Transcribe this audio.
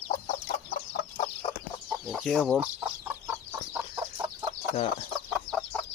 โอเคครับผม ก็